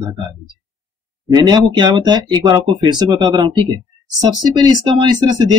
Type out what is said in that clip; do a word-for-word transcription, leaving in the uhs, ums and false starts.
घटा लीजिए। मैंने आपको क्या बताया एक बार आपको फिर से बता दे रहा हूँ, ठीक है। सबसे पहले इसका मान इस तरह से दे।